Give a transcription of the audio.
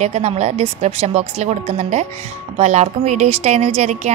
ഒക്കെ നമ്മൾ ഡിസ്ക്രിപ്ഷൻ ബോക്സിൽ കൊടുക്കുന്നുണ്ട്. അപ്പോൾ എല്ലാവർക്കും വീഡിയോ ഇഷ്ടമായെന്ന് വിചാരിക്കുകയാണ്.